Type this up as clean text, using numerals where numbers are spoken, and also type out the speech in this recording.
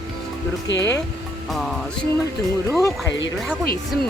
이렇게 식물 등으로 관리를 하고 있습니다.